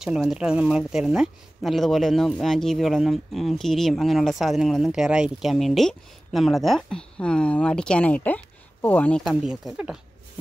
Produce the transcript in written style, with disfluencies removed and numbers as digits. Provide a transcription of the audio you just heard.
കൊണ്ട് വന്നിട്ട് അത് നമ്മൾ തരുന്ന നല്ലതുപോലെ ഒന്നും ജീവികളൊന്നും കീരിയും അങ്ങനെയുള്ള സാധനങ്ങളൊന്നും കയറാതിരിക്കാൻ വേണ്ടി നമ്മളത് അടിക്കാനായിട്ട് പോവാണ് ഈ കമ്പിയൊക്കെ കേട്ടോ.